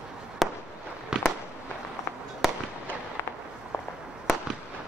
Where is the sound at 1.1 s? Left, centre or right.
Centre.